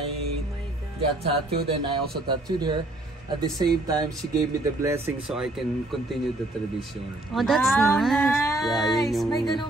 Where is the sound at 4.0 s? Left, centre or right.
Centre.